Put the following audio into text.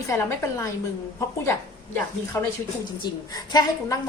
แฟนแล้วไม่เป็นไรมึง เพราะกูอยากมีเขาในชีวิตกูจริง ๆ แค่ให้กูนั่ง